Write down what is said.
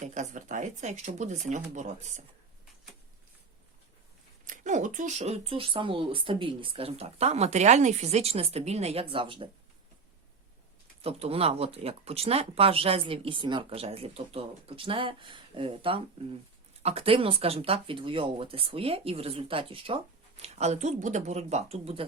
Яка звертається, якщо буде за нього боротися. Ну, цю ж саму стабільність, скажімо так, та? Матеріальне і фізичне стабільне, як завжди. Тобто вона от як почне, паж жезлів і сімерка жезлів, тобто почне та, активно, скажімо так, відвоювати своє, і в результаті що? Але тут буде боротьба, тут буде.